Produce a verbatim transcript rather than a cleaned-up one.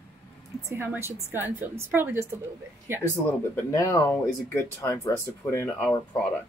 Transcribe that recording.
Let's see how much it's gotten filled. It's probably just a little bit. Yeah. Just a little bit. But now is a good time for us to put in our product.